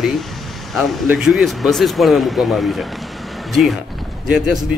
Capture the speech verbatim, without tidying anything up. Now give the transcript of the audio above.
આમ luxurious buses પણ હવે મૂકવામાં આવી છે. જી હા, જે અત્યાર સુધી.